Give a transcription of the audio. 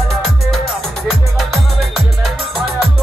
আছে, আপনি দেখে।